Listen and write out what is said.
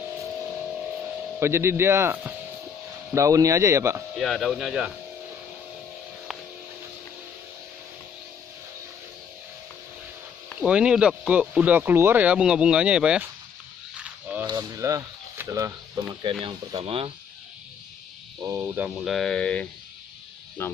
Oh, jadi dia daunnya aja ya Pak? Iya, daunnya aja. Oh, ini udah keluar ya bunga-bunganya ya Pak ya? Alhamdulillah, setelah pemakaian yang pertama, oh, udah mulai.